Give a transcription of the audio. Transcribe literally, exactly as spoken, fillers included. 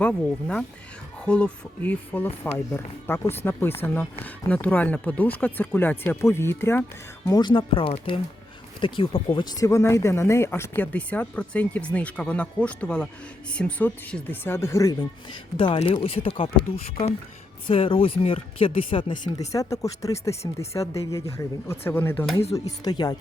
Бавовна холоф і холофайбер. Так ось написано. Натуральна подушка, циркуляція повітря, можна прати. В такій упаковочці вона йде, на неї аж п'ятдесят відсотків знижка. Вона коштувала сімсот шістдесят гривень. Далі ось така подушка. Це розмір п'ятдесят на сімдесят, також триста сімдесят дев'ять гривень. Оце вони донизу і стоять.